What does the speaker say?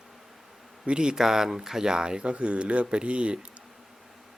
วิธีการขยายก็คือเลือกไปที่